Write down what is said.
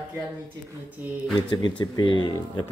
Bagian nyicip-nyicip. Nyicip-nyicipi. Ya.